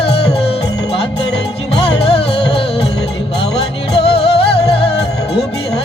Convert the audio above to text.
बांगड्यांची माळ, लिंबावानी डोळ उभी.